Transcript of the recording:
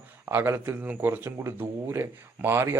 അകലത്തിൽ നിന്നും കുറച്ചും കൂടി ദൂരെ മാറി.